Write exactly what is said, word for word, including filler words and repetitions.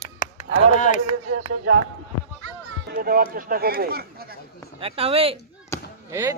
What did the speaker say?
আবারও চালিয়ে দিয়েছে সেই জাত দিয়ে দেওয়ার চেষ্টা করবে। একটা হবে।